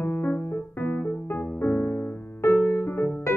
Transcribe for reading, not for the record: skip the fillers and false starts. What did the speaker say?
(no speech)